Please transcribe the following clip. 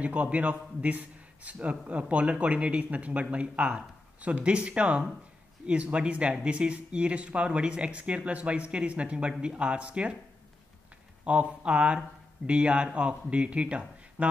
Jacobian of this polar coordinate is nothing but my r. So this term is, what is that? This is e raised to power, what is x square plus y square is nothing but the r square of r dr of d theta. Now